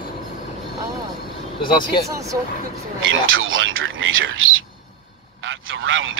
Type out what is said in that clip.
Ah, Dus als je... fietsen is ook goed voor In 200 meters. At the round.